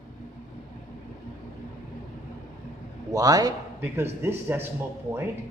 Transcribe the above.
Why? Because this decimal point